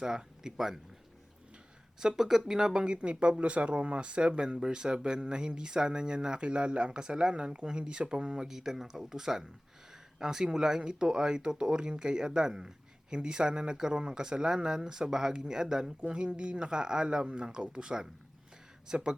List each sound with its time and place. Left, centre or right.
0.0 s speech: centre
2.0 s speech: centre